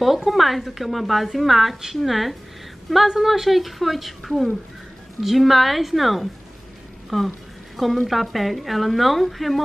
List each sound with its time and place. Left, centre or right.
0.0 s a woman's voice: centre